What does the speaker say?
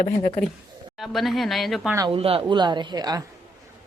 બાંધા કરી. આ બને હે ને અહીંયા જો પાણા ઉલા ઉલા રહે આ.